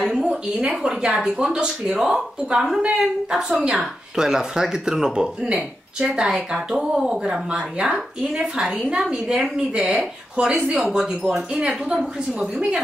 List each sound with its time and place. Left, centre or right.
0.1 s a sound: centre
0.7 s speech: centre
10.4 s a woman's voice: right